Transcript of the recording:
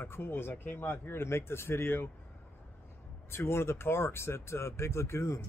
Cool is I came out here to make this video to one of the parks at Big Lagoon.